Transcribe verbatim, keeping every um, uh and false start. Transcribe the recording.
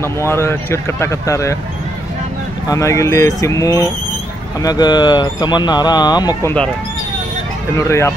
ನಮ್ಮವಾರ cheat ಕಟ್ಟಾಕತ್ತಾರೆ. ಆಮ್ಯಾಗ ಇಲ್ಲಿ SIM, ಆಮ್ಯಾಗ ತಮನ್ನ ಆರಾಮ್ ಮಕ್ಕೊಂದಾರ. ಇಲ್ಲಿ ನೋಡ್ರಿ.